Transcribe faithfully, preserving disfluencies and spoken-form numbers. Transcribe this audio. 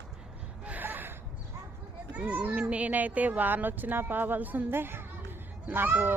నేనైతే వాన వచ్చినా పోవాల్సిందే నాకు.